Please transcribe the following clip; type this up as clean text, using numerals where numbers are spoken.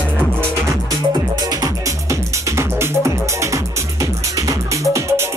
(no speech)